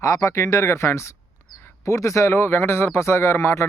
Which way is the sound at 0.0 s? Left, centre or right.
Left.